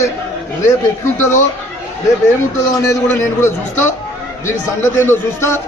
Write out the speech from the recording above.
రేపు ఎట్లుంటుందో, రేపు ఏముంటుందో అనేది కూడా నేను కూడా చూస్తా, దీని సంగతి ఏందో చూస్తా.